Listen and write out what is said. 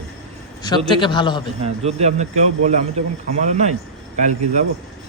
সব থেকে ভালো হবে। হ্যাঁ, যদি আপনি কেউ বলে আমি তো এখন খামারে নাই, কালকে যাব।